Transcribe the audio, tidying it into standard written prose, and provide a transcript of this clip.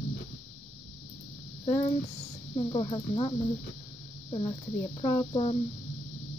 Fence. Mango has not moved enough to be a problem.